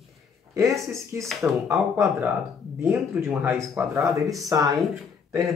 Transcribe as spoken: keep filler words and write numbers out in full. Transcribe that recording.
Esses que estão ao quadrado dentro de uma raiz quadrada, eles saem, perdendo.